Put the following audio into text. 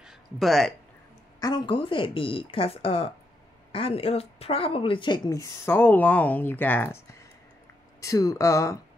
But I don't go that big because it'll probably take me so long, you guys, to